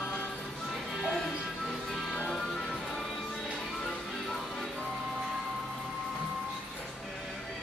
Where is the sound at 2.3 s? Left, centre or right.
Centre.